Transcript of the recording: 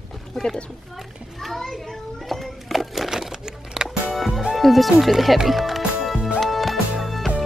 Look at this one. Ooh, this one's really heavy.